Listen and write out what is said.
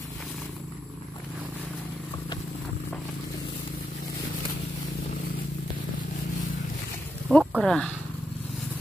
Okra.